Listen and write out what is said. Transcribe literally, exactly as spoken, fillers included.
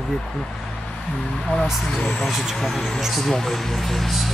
Wieku oraz bardzo ciekawa również podłoga.